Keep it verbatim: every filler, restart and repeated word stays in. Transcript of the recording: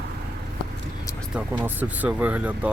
Ось так у нас це все виглядає.